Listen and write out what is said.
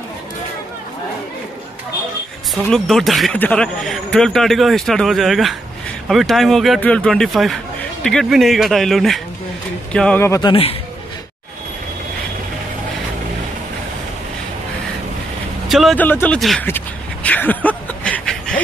सब लोग दौड़ दौड़ के जा रहे हैं। 12:30 का स्टार्ट हो जाएगा। अभी टाइम हो गया 12:25। टिकट भी नहीं कटा ये लोग ने, क्या होगा पता नहीं। चलो चलो चलो चलो।